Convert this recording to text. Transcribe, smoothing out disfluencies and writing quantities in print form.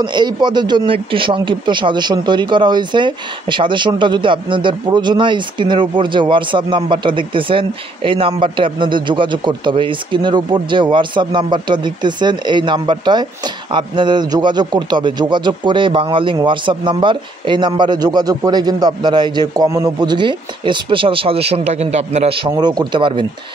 এই পদের জন্য একটি সংক্ষিপ্ত সাজেশন তৈরি করা হয়েছে। সাজেশনটা যদি আপনাদের প্রয়োজন হয়, স্ক্রিনের উপর যে হোয়াটসঅ্যাপ নাম্বারটা দেখতেছেন এই নাম্বারটায় আপনাদের যোগাযোগ করতে হবে। স্ক্রিনের উপর যে হোয়াটসঅ্যাপ নাম্বারটা দেখতেছেন এই নাম্বারটায় আপনাদের যোগাযোগ করতে হবে। যোগাযোগ করে বাংলালিংক হোয়াটসঅ্যাপ নাম্বার, এই নাম্বারে যোগাযোগ করে কিন্তু আপনারা এই যে কমন উপযোগী স্পেশাল সাজেশনটা কিন্তু আপনারা সংগ্রহ করতে পারবেন।